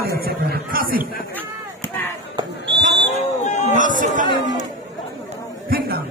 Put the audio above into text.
Lihat siapa yang kasih. Masuk kali ini. Bintang.